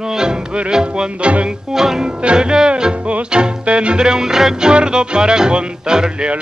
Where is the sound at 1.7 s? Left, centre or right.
Centre; by 4.0 s right.